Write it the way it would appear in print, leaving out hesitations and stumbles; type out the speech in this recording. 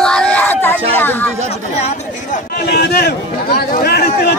अच्छा।